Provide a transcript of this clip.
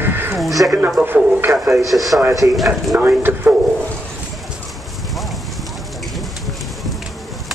Second number 4, Cafe Society at 9 to 4.